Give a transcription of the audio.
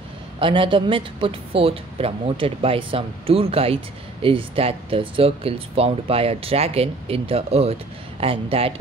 Another myth put forth, promoted by some tour guides, is that the circles found by a dragon in the earth and that